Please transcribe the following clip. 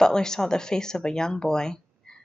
Butler saw the face of a young boy.